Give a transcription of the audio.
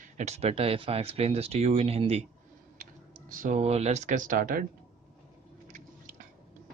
It's better if I explain this to you in Hindi. So let's get started.